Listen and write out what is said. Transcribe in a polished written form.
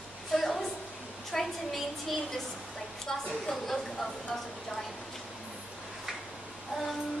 So we always try to maintain this like classical look of House of the Giant.